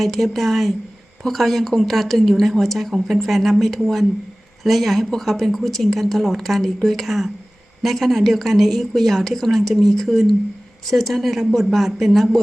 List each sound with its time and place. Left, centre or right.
0.0 s speech: centre